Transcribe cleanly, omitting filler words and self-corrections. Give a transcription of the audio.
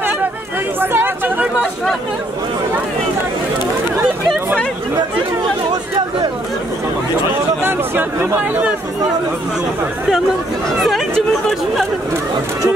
Sayın Cumhurbaşkanı. Lütfen Sayın Cumhurbaşkanı. Hoş geldin. Tamam. Sayın Cumhurbaşkanı.